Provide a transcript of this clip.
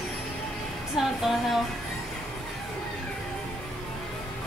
What the hell?